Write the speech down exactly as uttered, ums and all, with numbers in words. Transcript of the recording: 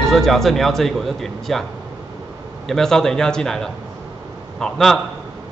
比如说，假设你要这一个，我就点一下，有没有？稍等一下进来了。好，那。